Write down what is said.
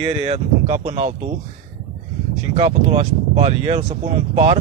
Dintr-un cap în altul și în capătul la spalier o să pun un par.